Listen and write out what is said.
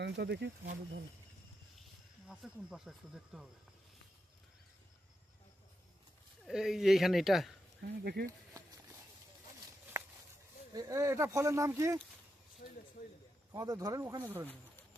তো দেখি আমাদের ধরেন আছে কোন পাশে একটু দেখতে হবে। এইখানে এটা। হ্যাঁ দেখি, এটা ফলের নাম কি? আমাদের ধরেন, ওখানে ধরেন।